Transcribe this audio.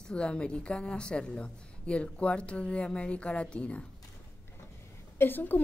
Sudamericano en hacerlo, y el cuarto de América Latina. Es un